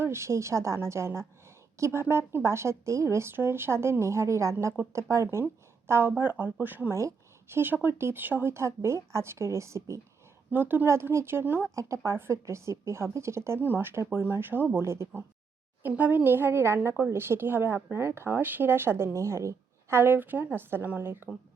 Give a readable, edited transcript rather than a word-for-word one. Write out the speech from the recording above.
সেই স্বাদ আনা যায় না। কিভাবে আপনি বাসাতেই রেস্টুরেন্ট স্বাদের নেহারি রান্না করতে পারবেন, তাও আবার অল্প সময়ে, সেই সকল টিপস সহই থাকবে আজকের রেসিপি। নতুন রাঁধুনির জন্য একটা পারফেক্ট রেসিপি হবে, যেটাতে আমি মশলার পরিমাণ সহ বলে দেব। এভাবে নেহারি রান্না করলে সেটি হবে আপনার খাওয়ার সেরা স্বাদের নেহারি। হ্যালো এভরিওয়ান, আসসালামু আলাইকুম।